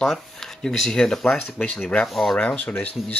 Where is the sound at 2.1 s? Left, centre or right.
Centre.